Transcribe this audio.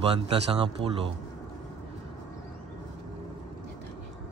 Banta 10.